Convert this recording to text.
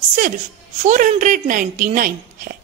सिर्फ 499 है।